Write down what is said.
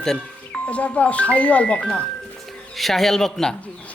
এটা একটা শাহিওয়াল বকনা। শাহিওয়াল বকনা।